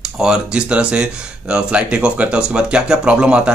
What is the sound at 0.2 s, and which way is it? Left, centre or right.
Speech, centre.